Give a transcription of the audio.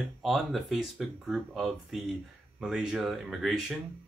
On the Facebook group of the Malaysia Immigration.